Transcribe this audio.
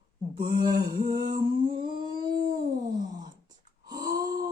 Бегемот.